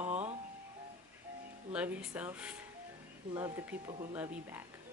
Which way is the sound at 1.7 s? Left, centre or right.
Centre.